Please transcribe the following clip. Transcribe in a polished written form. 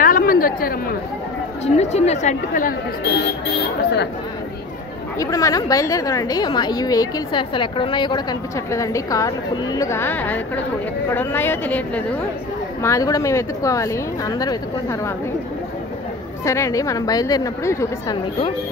చాలా మంది వచ్చారమ్మా, చిన్న చిన్న చంటి పిల్లల్ని తీసుకొని అసలు. ఇప్పుడు మనం బయలుదేరుతామండి. ఈ వెహికల్స్ అసలు ఎక్కడున్నాయో కూడా కనిపించట్లేదండి. కార్లు ఫుల్గా ఎక్కడున్నాయో తెలియట్లేదు. మాది కూడా మేము వెతుక్కోవాలి, అందరూ వెతుక్కుంటున్నారు వాళ్ళు. సరే అండి, మనం బయలుదేరినప్పుడు చూపిస్తాను మీకు.